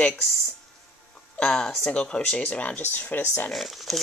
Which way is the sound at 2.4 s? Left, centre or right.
Left.